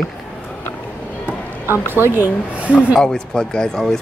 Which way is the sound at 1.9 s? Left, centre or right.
Right.